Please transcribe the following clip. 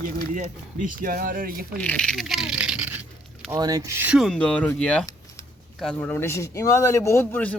অনেক সুন্দর হয়ে গিয়া কাজ মোটামুটি শেষ। ইমাদ আলী বহুত পরিশ্রম।